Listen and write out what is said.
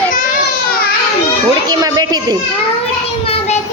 હુડકીમાં બેઠી હતી.